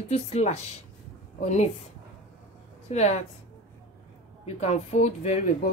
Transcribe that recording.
Little slash on it so that you can fold very well.